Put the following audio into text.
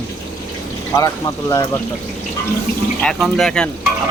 ওয়া রাহমাতুল্লাহি ওয়া বারাকাতুহু। এখন দেখেন।